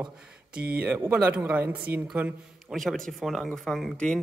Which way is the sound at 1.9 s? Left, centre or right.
Right.